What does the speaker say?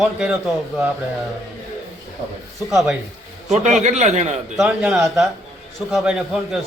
Phone કર્યો તો આપણે સુખાભાઈને. ટોટલ કેટલા જણા હતા? ત્રણ જણા હતા. સુખાભાઈને ફોન કર્યો.